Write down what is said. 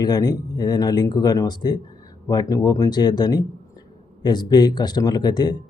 కానీ ఏదైనా లింక్ కానీ వస్తే వాటిని ఓపెన్ చేయొద్దని ఎస్బీఐ కస్టమర్లకైతే.